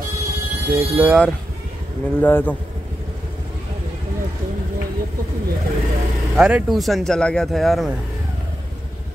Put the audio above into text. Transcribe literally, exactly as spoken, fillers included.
देख लो यार मिल जाए तो। अरे ट्यूशन चला गया था यार मैं।